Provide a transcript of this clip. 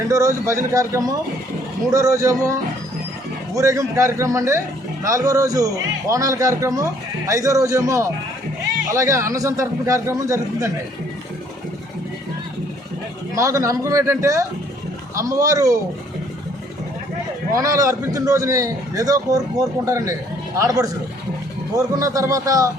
రెండో రోజు భజన కార్యక్రమం, మూడో రోజు ఏమో ఊరేగింపు కార్యక్రమం అండి, నాలుగో రోజు బోనాల కార్యక్రమం, ఐదో రోజు ఏమో అలాగే అన్నసంతర్పణ కార్యక్రమం జరుగుతుందండి. మాకు నమ్మకం ఏంటంటే అమ్మవారు బోనాలు అర్పించిన రోజుని ఏదో కోరుకుంటారండి ఆడపడుచులు. కోరుకున్న తర్వాత.